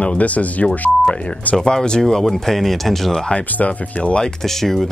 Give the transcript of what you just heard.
No, this is your right here. So if I was you, I wouldn't pay any attention to the hype stuff. If you like the shoe,